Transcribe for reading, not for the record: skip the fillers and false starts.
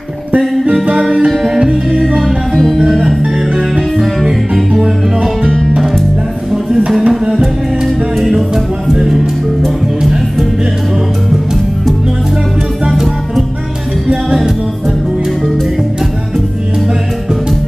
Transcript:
Te invito a vivir conmigo las lunadas que realizan en mi pueblo, las noches de luna llena y los aguaceros cuando ya es invierno, nuestras fiestas patronales y a ver los arrullos en cada diciembre.